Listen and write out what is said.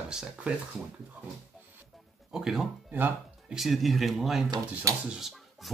Ik weet het gewoon, ik weet het gewoon. Oké dan, ja. Ik zie dat iedereen online enthousiast is. Dus.